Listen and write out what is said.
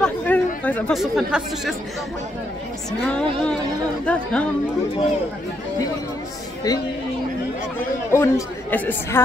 Machen will, weil es einfach so fantastisch ist. Und es ist